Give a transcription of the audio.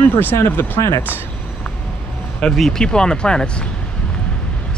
1% of the planet, of the people on the planet,